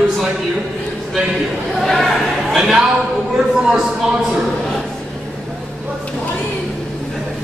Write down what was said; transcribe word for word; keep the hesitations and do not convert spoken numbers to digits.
Like you. Thank you. And now, a word from our sponsor.